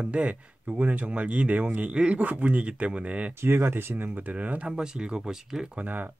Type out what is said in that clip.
건데 요거는 정말 이 내용이 일부분이기 때문에 기회가 되시는 분들은 한 번씩 읽어보시길 권하.